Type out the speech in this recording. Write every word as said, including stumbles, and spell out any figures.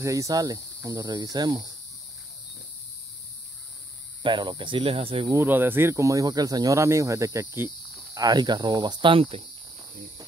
Si ahí sale, cuando revisemos. Pero lo que sí les aseguro a decir, como dijo aquel señor, amigos, es de que aquí hay garrobo bastante. Sí.